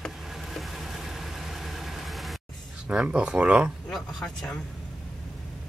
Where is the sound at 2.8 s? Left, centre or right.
Centre.